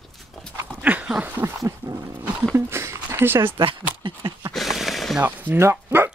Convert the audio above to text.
Lascia stare. No, no.